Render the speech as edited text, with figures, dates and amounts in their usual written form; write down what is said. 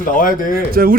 나와야 돼. 자, 우리.